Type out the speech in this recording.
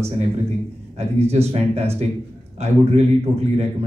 And everything. I think it's just fantastic. I would really totally recommend.